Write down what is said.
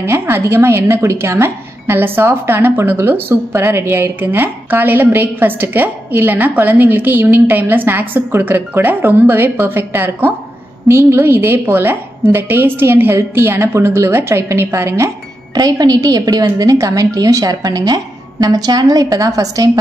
அதிகமாக எண்ணெய் குடிக்காம நல்ல சாஃப்டான புனுகுலு சூப்பராக ரெடி ஆயிருக்குங்க. காலையில் பிரேக்ஃபாஸ்ட்டுக்கு இல்லைன்னா குழந்தைங்களுக்கு ஈவினிங் டைமில் ஸ்நாக்ஸுக்கு கொடுக்குறதுக்கு கூட ரொம்பவே பர்ஃபெக்டாக இருக்கும். நீங்களும் இதே போல் இந்த டேஸ்டி அண்ட் ஹெல்த்தியான புனுகுலுவை ட்ரை பண்ணி பாருங்கள். ட்ரை பண்ணிவிட்டு எப்படி வந்ததுன்னு கமெண்ட்லேயும் ஷேர் பண்ணுங்கள். நம்ம சேனலை இப்போ தான் ஃபஸ்ட் டைம்